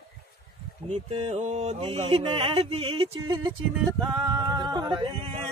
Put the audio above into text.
नित ओदी ने बीच चिंता।